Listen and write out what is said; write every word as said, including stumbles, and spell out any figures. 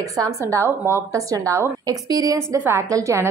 Exams ഉണ്ടാവും, mock test ഉണ്ടാവും. Experienced ഫാക്കൽറ്റിയാണ്.